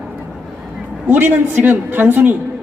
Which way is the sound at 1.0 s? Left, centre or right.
Right.